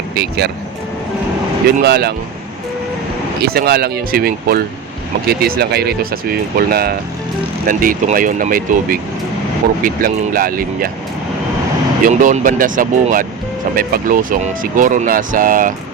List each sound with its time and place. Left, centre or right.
0.2 s speech: right
1.8 s speech: right
3.4 s speech: right
12.0 s speech: right